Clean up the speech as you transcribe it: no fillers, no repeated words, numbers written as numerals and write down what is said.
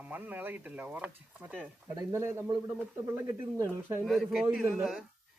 മണ്ണ് ഇളകിട്ടില്ല, ഉറച്ച് മറ്റേ. എടാ, ഇന്നലെ നമ്മളിവിടെ മൊത്തം വെള്ളം കെട്ടി നിന്നാണ്, പക്ഷെ അതിന്റെ ഒരു ഫ്ലോ ഇല്ലല്ലോ.